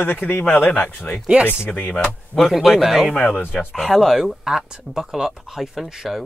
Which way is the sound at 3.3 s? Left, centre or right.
Left.